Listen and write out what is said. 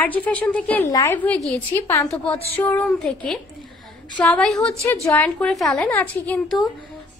আরজি fashion থেকে live হয়ে গিয়েছি পান্থপথ শোরুম থেকে। সবাই হচ্ছে জয়েন করে ফেলেন। আজকে কিন্তু।